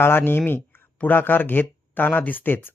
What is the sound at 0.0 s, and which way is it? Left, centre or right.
Speech, left.